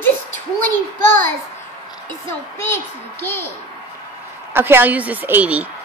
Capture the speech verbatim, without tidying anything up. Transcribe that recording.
Just twenty buzz is no fair to the game. Okay, I'll use this eighty.